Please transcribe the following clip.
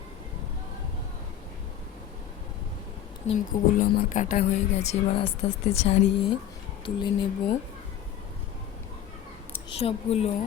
নিমকোগুলো আমার কাটা হয়ে গেছে, এবার আস্তে আস্তে ছাড়িয়ে তুলে নেব। সবগুলো।